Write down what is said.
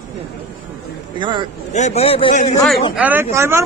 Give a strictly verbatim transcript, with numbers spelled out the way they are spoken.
এখানে ভাই, আরে কয়বার।